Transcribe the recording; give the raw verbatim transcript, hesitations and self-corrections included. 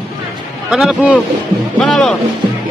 Kono Bu, kono lo.